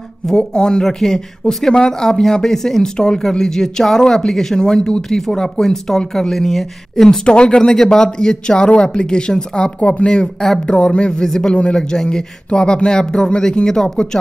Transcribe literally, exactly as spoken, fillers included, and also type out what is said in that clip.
वो ऑन रखें। उसके बाद आप यहाँ पे इसे इंस्टॉल कर लीजिए। चारों application one two three four आपको इंस्टॉल कर लेनी है। इंस्टॉल करने के बाद ये चारों एप्लीकेशंस आपको अपने ऐप ड्रॉअर में विजिबल होने लग जाएंगे। तो आप अपने ऐप ड्रॉअर में देखेंगे तो आपको।